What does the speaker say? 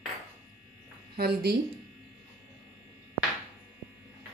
हल्दी।